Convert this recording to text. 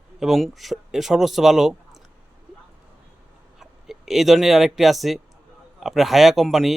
এবং সর্বোচ্চ ভালো এই ধরনের আরেকটি আছে আপনার হায়া কোম্পানি।